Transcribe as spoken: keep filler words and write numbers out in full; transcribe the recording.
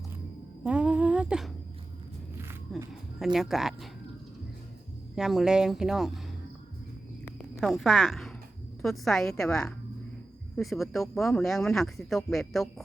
ว้าวจ้ะ อืมบรรยากาศ ยามมื้อแลงพี่น้อง ท้องฟ้า สดใสแต่ว่า คือสิบตกบ่มื้อแลงมันหักสิตกแบบตก